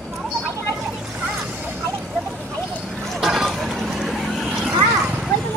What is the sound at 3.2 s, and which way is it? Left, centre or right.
Vehicle, centre.